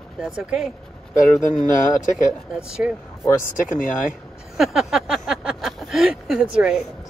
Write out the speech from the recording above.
That's okay. Better than a ticket. That's true. Or a stick in the eye. That's right.